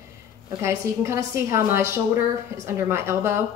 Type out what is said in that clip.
Okay, so you can kind of see how my shoulder is under my elbow.